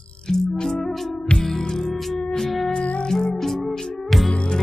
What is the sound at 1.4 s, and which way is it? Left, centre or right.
Music, centre.